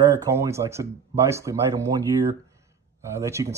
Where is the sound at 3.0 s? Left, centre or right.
Centre.